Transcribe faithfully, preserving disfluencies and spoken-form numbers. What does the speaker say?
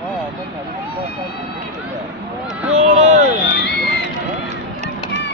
Goal.